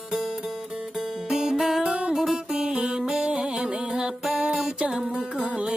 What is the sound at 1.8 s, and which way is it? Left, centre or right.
Music, right.